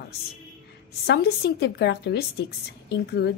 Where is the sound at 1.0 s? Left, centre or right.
Left.